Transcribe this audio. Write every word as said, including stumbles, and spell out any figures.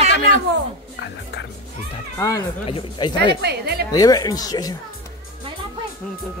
A la Carmen. Ahí está. Ahí, ahí está. Dale, pues, dale, pues. Baila, pues.